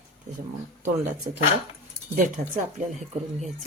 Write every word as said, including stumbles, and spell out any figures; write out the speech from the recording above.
त्याच्यामुळं तोंडाचं थोडं देठाचं आपल्याला हे करून घ्यायचं.